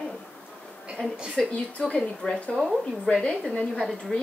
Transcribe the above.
And so you took a libretto, you read it, and then you had a dream.